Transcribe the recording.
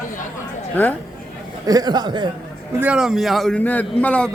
ဟမ်အေးအဲ့ဒါပဲဦးဇင်းကတော့မရဘူးနည်းနည်းမှတ်တော့။